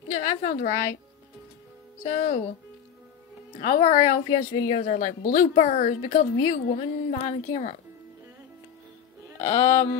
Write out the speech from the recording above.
Yeah, that sounds right. So, all our LPS videos are like bloopers because of you, woman behind the camera.